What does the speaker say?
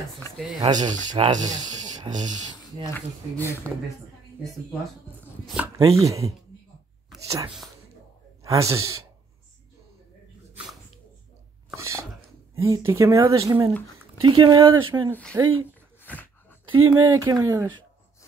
Ажеш, ажеш, ажеш. Не, јас се гледаш кај бесно. Ја се плашам. Еј, чак. Ажеш. Еј, ти ќе ме јадеш ли мене? Ти ќе ме јадеш мене? Еј, ти мене ќе ме јадеш.